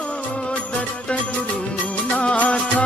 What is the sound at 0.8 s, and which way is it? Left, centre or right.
Music, left.